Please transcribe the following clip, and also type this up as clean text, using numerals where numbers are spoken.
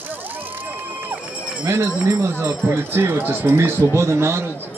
Mene zanima za policijo, če smo mi svoboden narod.